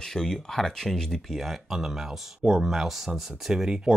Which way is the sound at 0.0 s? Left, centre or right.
Centre.